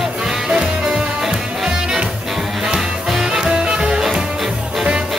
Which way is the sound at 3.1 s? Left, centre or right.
Centre.